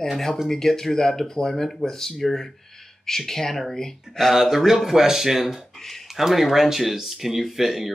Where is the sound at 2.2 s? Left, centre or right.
Centre.